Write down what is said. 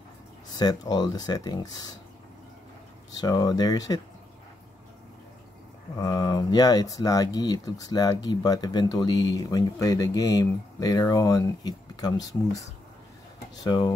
set all the settings. So there is it. Yeah, it's laggy, it looks laggy, but eventually when you play the game later on, it becomes smooth. So.